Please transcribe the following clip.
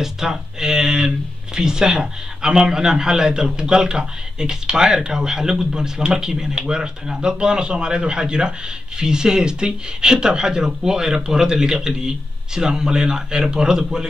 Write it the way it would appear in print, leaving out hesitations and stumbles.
Haysta fiisaha ama macnaha maxaa lahay dalkugalka expireka, waxaa la gudboon isla markiiba inay weerar tagaan. Dad badan oo Soomaaliyeed waxaa jira fiise haystay, xitaa waxaa jira kuwo aeroboorada laga celiyey, sidaan u malaynaa aeroboorada kuwa.